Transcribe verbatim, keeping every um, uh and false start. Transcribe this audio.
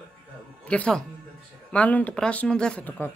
Γι' αυτό. Μάλλον το πράσινο δεν θα το κόψω.